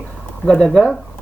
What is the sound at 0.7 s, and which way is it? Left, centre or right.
Speech, centre.